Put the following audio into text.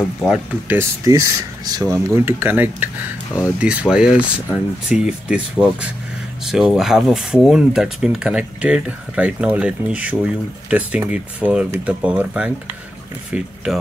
Bought to test this, so I'm going to connect these wires and see if this works. So I have a phone that's been connected right now. Let me show you testing it for with the power bank if it